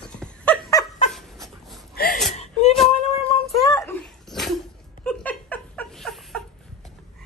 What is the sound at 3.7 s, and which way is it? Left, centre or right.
Dog, centre.